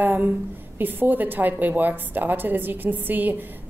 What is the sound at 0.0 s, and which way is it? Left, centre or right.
A woman's voice, right.